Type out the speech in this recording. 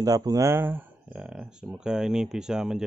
Cinta bunga ya, semoga ini bisa menjadi.